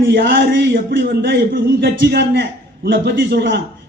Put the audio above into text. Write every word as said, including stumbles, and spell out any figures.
நீ யாரு, எப்படி வந்த, எப்படி உன் கட்சிக்காரனே உன்னை பத்தி சொல்றான்.